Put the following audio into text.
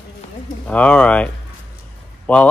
All right. Well,